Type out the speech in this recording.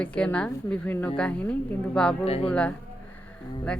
কেনা বিভিন্ন কাহিনী, কিন্তু বাবুরগুলা।